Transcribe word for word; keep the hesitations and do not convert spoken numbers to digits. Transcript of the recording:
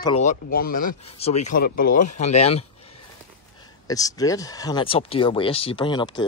Below it, one minute. So we cut it below it, and then it's straight and it's up to your waist. You bring it up to